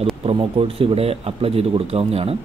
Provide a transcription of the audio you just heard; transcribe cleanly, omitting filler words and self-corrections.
അത് promo codes ഇവിടെ apply ചെയ്ത് കൊടുക്കാവുന്നതാണ്.